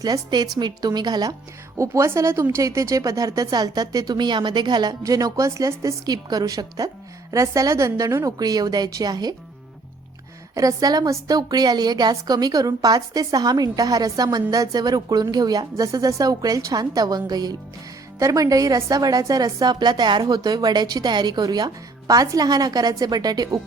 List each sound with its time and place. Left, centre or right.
0.0 s a woman's voice: right
1.8 s speech: right
6.1 s speech: right
10.5 s a woman's voice: right
18.2 s speech: right
20.2 s a woman's voice: right